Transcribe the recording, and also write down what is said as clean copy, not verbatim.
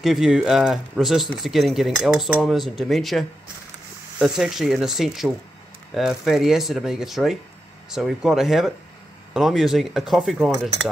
Give you resistance to getting Alzheimer's and dementia. It's actually an essential fatty acid, omega-3, so we've got to have it. And I'm using a coffee grinder today.